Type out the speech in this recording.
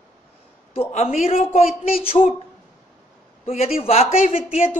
तो अमीरों को इतनी छूट, तो यदि वाकई वित्तीय।